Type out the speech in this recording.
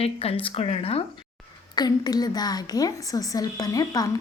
ಕಲಿಸ್ಕೊಳ್ಳೋಣ, ಗಂಟಿಲ್ಲದ ಹಾಗೆ. ಸೊ ಸ್ವಲ್ಪನೇ. ಪಾನ್.